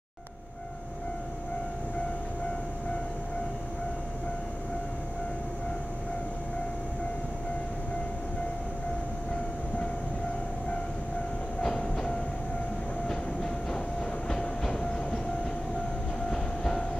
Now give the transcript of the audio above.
(no speech)